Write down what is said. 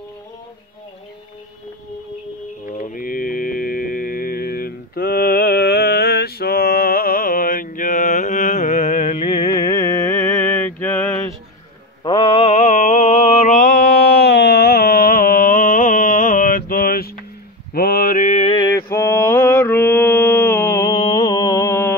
Αμήν. Ταις αγγελικαις αοράτως δορυφορούμενοι.